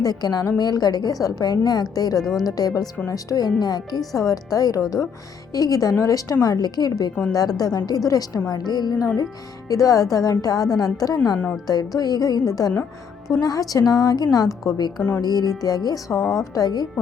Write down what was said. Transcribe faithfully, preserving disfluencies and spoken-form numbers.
ಇದಕ್ಕೆ ನಾನು ಮೇಲ್ಗಡೆಗೆ ಸ್ವಲ್ಪ ಎಣ್ಣೆ ಹಾಕ್ತಾ ಇರೋದು, ಒಂದು ಟೇಬಲ್ ಸ್ಪೂನಷ್ಟು ಎಣ್ಣೆ ಹಾಕಿ ಸವರ್ತಾ ಇರೋದು. ಈಗ ಇದನ್ನು ರೆಸ್ಟ್ ಮಾಡಲಿಕ್ಕೆ ಇಡಬೇಕು, ಒಂದು ಅರ್ಧ ಗಂಟೆ ಇದು ರೆಸ್ಟ್ ಮಾಡಲಿ. ಇಲ್ಲಿ ನೋಡಿ, ಇದು ಅರ್ಧ ಗಂಟೆ ಆದ ನಂತರ ನಾನು ನೋಡ್ತಾ ಇದ್ದು. ಈಗ ಇದನ್ನು ಪುನಃ ಚೆನ್ನಾಗಿ ನಾದ್ಕೋಬೇಕು. ನೋಡಿ, ಈ ರೀತಿಯಾಗಿ ಸಾಫ್ಟಾಗಿ.